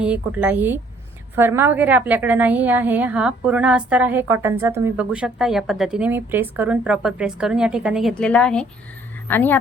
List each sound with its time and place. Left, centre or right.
0.0 s a woman's voice: centre